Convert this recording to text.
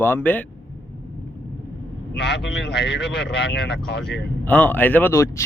బాంబే. నాకు మీరు హైదరాబాద్ రాగానే నాకు కాల్ చేయండి. హైదరాబాద్ వచ్చి.